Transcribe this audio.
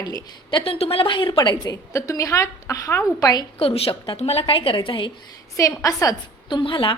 त्यातून तुम्हाला बाहेर पडायचं आहे, तर तुम्ही हा उपाय करू शकता. तुम्हाला काय करायचं आहे, सेम असाच तुम्हाला.